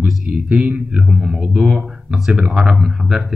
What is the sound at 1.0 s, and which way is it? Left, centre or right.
Speech, centre.